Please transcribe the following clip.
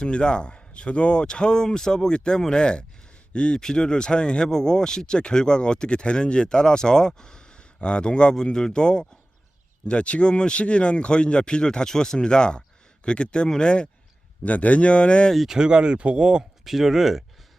저도 처음 써보기 때문에 이 비료를 사용해보고 실제 결과가 어떻게 되는지에 따라서 농가분들도 이제 지금은 시기는 거의 이제 비료를 다 주었습니다. 그렇기 때문에 이제 내년에 이 결과를 보고 비료를